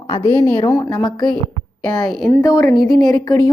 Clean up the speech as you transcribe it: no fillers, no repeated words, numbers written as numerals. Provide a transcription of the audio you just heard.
அதே நேரம் நமக்கு எந்த ஒரு நிதி நெருக்கடியும்.